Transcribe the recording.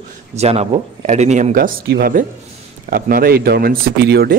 জানাবো অ্যাডেনিয়াম গাছ কিভাবে আপনারা এই ডরমেন্সি পিরিয়ডে